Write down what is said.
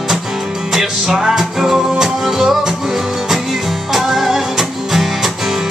Yes, I know our love will be fine.